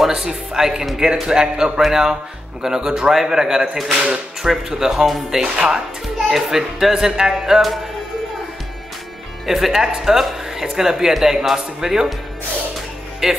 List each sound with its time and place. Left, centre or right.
0.1 s speech: centre
3.7 s speech: centre
4.0 s speech: centre
5.4 s speech: right
6.2 s speech: centre
9.5 s speech: centre
13.2 s speech: centre